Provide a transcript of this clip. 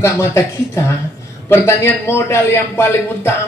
Mata kita, pertanian modal yang paling utama.